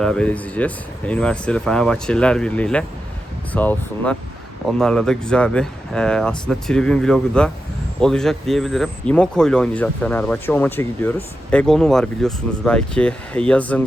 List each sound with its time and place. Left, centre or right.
0.0 s a man's voice: centre